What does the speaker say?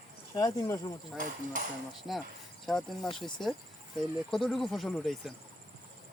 3.5 মাসের মতো। 3.5 মাস, 4 মাস না, 3.5 মাস হয়েছে। তাইলে কতটুকু ফসল উঠাইছেন?